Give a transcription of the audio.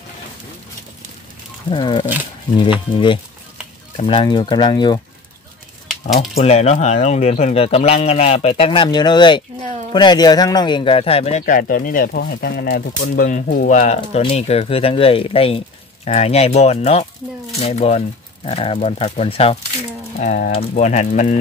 ນີ້ເດ້ ນີ້ເດ້ ກຳລັງຢູ່ ກຳລັງຢູ່. ເອົາ ພຸ້ນແຫຼະເນາະ ຫານ້ອງເດືອນເພິ່ນກໍກຳລັງອັນນ່າໄປຕັກນ້ຳຢູ່ເນາະເອື້ອຍ. ໂດຍ. ຜູ້ໃດດຽວທາງນ້ອງເອງກໍຖ່າຍບັນຍາກາດຕອນນີ້ແຫຼະ ພໍໃຫ້ທາງອັນນ່າທຸກຄົນເບິ່ງຮູ້ວ່າ ໂດຍ ຕອນນີ້ກໍຄືທາງເອື້ອຍໄດ້ຍ້າຍບ່ອນເນາະ. ໂດຍ. ຍ້າຍບ່ອນ ບ່ອນພັກບ່ອນເຊົາ. ໂດຍ. ບ່ອນຫັ້ນມັນ